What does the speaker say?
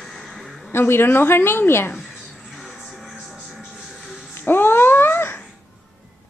And we don't know her name yet. Oh.